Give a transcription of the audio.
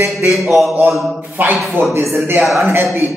They all fight for this and they are unhappy.